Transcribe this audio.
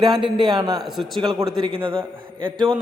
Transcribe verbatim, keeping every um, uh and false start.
ബ്രാൻഡിന്റെയാണ് സ്വിച്ചുകൾ കൊടുത്തിരിക്കുന്നത്. ഏറ്റവും.